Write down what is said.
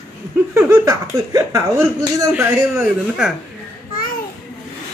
அவர் குதி தான் பயங்கரமா இருக்குதுன்னா.